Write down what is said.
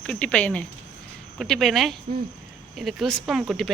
குட்டி பையனே, குட்டி பையனே, இது கிறிஸ்பம் குட்டி பையன்.